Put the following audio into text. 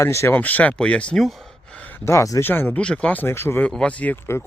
Далі я вам ще поясню. Да, звичайно, дуже класно, якщо у вас є.